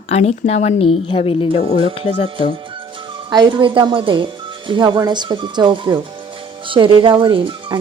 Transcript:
अनेक नावांनी ह्या वेलीला ओळखलं जातं. आयुर्वेदामध्ये ह्या वनस्पतीचा उपयोग शरीरावरील.